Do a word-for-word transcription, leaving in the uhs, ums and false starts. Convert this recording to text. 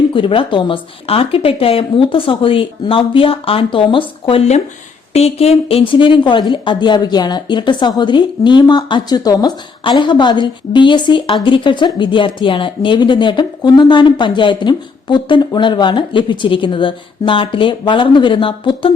Kuruvila Thomas. ആർക്കിടെക്റ്റായ മൂത്ത സഹോദരി Navya an Thomas Kollam T K M engineering കോളേജിൽ അധ്യാപികയാണ്. ഇരട്ട സഹോദരി Neema Achu Thomas അലഹബാദിൽ B S C agriculture വിദ്യാർത്ഥിയാണ്. നെവിന്റെ നേട്ടം കുന്നന്താനം പഞ്ചായത്തിനും പുത്തൻ ഉണർവാണ് ലഭിച്ചിരിക്കുന്നത്. നാട്ടിലെ വളർന്നുവരുന്ന പുത്തൻ.